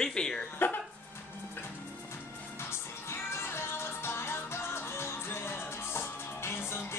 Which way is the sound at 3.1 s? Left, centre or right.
Left.